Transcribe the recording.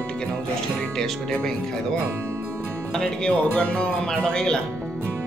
ଟିକେ ନାକୁ ଜଷ୍ଟ ଖାଲି ଟେଷ୍ଟ କରିବା ପାଇଁ ଖାଇଦେବା। ଆଉ ମାନେ ଟିକେ ଅରୁଆନ୍ନ ମାଡ଼ ହେଇଗଲା।